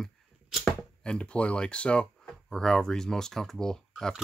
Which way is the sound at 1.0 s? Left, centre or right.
Left.